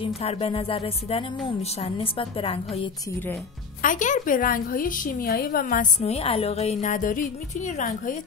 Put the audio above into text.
تر به نظر رسیدن مو می‌شن نسبت به رنگ های تیره. اگر به رنگ های شیمیایی و مصنوعی علاقه ندارید، می‌تونید رنگ های